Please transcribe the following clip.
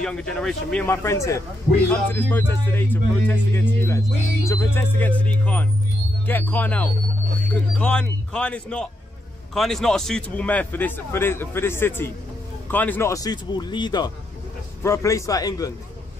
Younger generation, me and my friends here, we come to this protest today to protest against ULEZ, to protest against Sadiq Khan. Get Khan out. Khan is not a suitable mayor for this city. Khan is not a suitable leader for a place like England.